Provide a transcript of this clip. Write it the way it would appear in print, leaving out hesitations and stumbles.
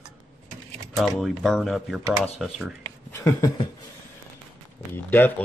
Probably burn up your processor. You definitely